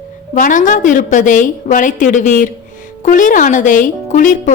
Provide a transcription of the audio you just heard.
வணங்காதிருப்பதை வளைத்திடுவீர். குளிரானதை குளிர்.